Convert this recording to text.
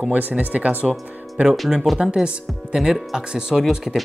como es en este caso, pero lo importante es tener accesorios que te